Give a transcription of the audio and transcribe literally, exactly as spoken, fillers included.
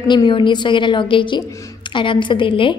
ମିଓନିସ୍ ବଗେରା ଲଗେଇକି ଆରାମସେ ଦେଲେ।